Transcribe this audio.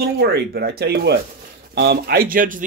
Little worried, but I tell you what, I judge